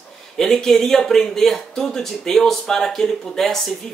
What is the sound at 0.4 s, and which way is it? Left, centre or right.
Speech, centre.